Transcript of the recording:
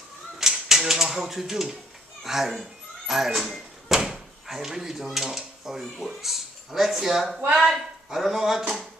I don't know how to do iron it. I really don't know how it works. Alexia? What? I don't know how to.